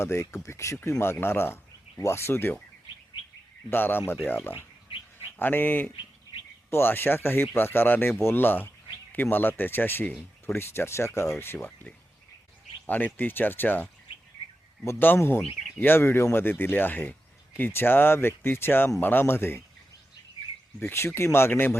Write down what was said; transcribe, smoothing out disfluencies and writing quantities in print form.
एक भिक्षुकी मागणारा वासुदेव दारामध्ये आला आणि तो अशा काही प्रकाराने बोलला की मला त्याच्याशी थोडीशी चर्चा करावीशी वाटली आणि ती चर्चा मुद्दामहून या व्हिडिओमध्ये दिली आहे की ज्या व्यक्तीच्या मनामध्ये भिक्षुकी मागणे.